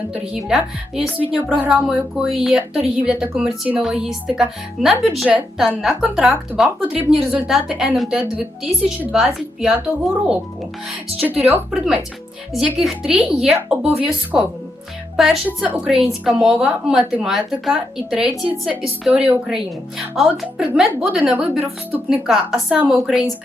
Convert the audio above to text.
Торгівля, і освітньою програмою якої є торгівля та комерційна логістика, на бюджет та на контракт вам потрібні результати НМТ 2025 року з чотирьох предметів, з яких три є обов'язковими. Перше — це українська мова, математика, і третє — це історія України. А один предмет буде на вибір вступника, а саме українська.